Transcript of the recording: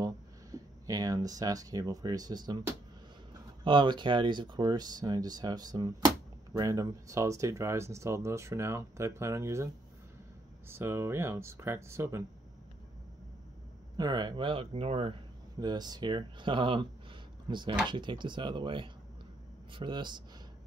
And the SAS cable for your system, along with caddies, of course. And I just have some random solid state drives installed in those for now that I plan on using. So yeah, let's crack this open. Alright, well, ignore this here. I'm just gonna actually take this out of the way for this.